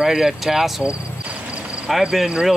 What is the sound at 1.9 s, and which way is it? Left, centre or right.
Speech, centre.